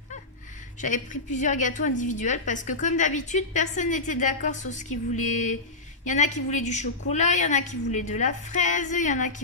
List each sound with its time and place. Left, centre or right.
0.7 s a woman's voice: left